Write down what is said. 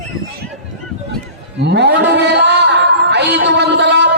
3500.